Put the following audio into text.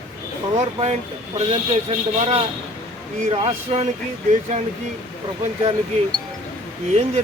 Power point presentation ద్వారా ఈ రాష్ట్రానికి, దేశానికి, ప్రపంచానికి ఏం